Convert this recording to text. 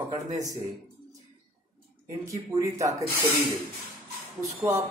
पकड़ने से इनकी पूरी ताकत चली गई। उसको आप।